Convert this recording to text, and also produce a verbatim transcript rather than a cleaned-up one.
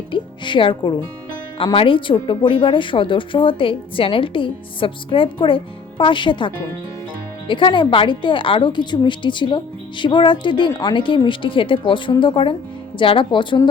Share করুন। আমার এই ছোট্ট পরিবারের সদস্য হতে চ্যানেলটি সাবস্ক্রাইব করে পাশে থাকুন। এখানে বাড়িতে আরও কিছু মিষ্টি ছিল। শিবরাত্রির দিন অনেকেই মিষ্টি খেতে পছন্দ করেন। যারা পছন্দ।